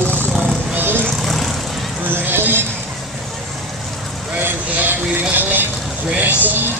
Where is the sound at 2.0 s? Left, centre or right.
Right.